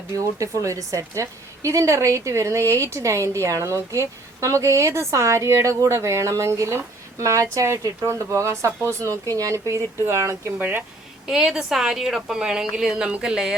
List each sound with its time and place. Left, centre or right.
0.2 s a woman's voice: right
11.3 s a woman's voice: centre